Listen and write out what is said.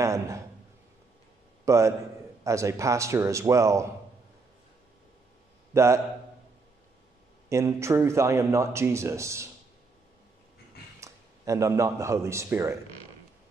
But as a pastor as well, that in truth I am not Jesus and I'm not the Holy Spirit.